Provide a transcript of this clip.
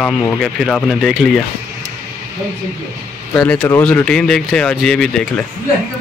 काम हो गया, फिर आपने देख लिया। पहले तो रोज़ रूटीन देखते, आज ये भी देख ले।